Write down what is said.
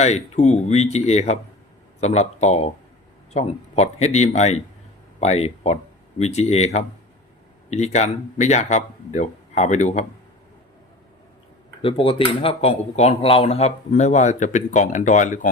To VGA ครับสำหรับต่อ ช่องพอร์ต HDMI ไปพอร์ต VGA ครับ วิธีการไม่ยากครับ เดี๋ยวพาไปดูครับ โดยปกตินะครับกล่องอุปกรณ์ของเรานะครับ ไม่ว่าจะเป็นกล่อง Android หรือกล่อง